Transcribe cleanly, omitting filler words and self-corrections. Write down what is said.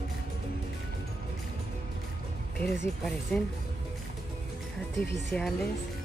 Pero si parecen artificiales.